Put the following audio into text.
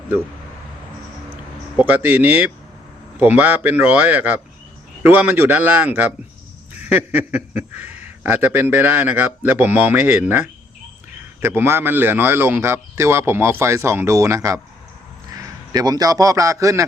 ดู ปกตินี้ ผมว่าเป็นร้อยอะครับ หรือว่ามันอยู่ด้านล่างครับ อาจจะเป็นไปได้นะครับ แล้วผมมองไม่เห็นนะ แต่ผมว่ามันเหลือน้อยลงครับ ที่ว่าผมเอาไฟส่องดูนะครับ เดี๋ยวผมจะเอาพ่อปลาขึ้นนะ